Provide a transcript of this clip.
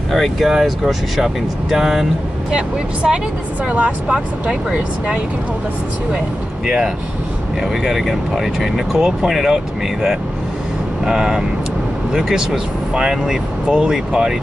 All right guys, grocery shopping's done. Yeah, we've decided this is our last box of diapers. Now you can hold us to it. Yeah, we got to get him potty trained. Nicole pointed out to me that Lucas was finally fully potty